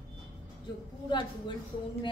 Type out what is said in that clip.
जो पूरा dual tone में।